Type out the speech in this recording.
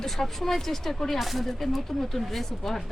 সবসময় চেষ্টা করি আপনাদেরকে নতুন নতুন ড্রেস উপহার।